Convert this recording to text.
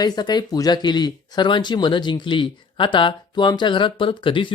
सकाळी सकाळी पूजा केली, सर्वांची मनं जिंकली. आता तू आमच्या घरात परत कधीच.